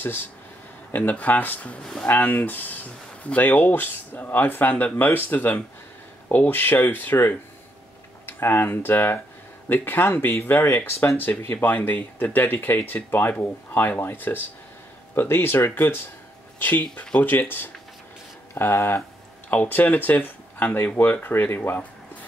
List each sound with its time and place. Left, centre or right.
0.0 s speech: left
1.1 s speech: left
10.9 s speech: left
11.1 s speech: left
19.5 s speech: left